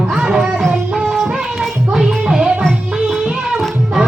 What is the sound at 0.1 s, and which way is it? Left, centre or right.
Music, centre.